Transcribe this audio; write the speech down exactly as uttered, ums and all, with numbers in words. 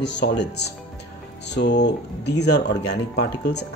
The solids. So these are organic particles.